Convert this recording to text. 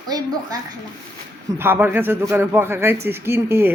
ওই বোকা খেলা। বাবার কাছে দোকানে বকা খাইছিস কি নিয়ে?